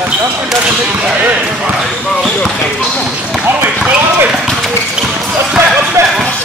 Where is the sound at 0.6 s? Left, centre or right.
Centre.